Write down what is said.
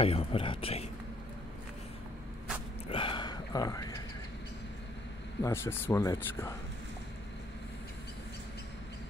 Raczej. Oj, nasze słoneczko.